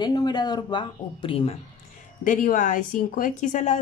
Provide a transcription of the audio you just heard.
El numerador va u'. Derivada de 5x a la